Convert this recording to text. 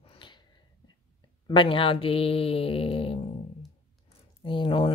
Bagnati in un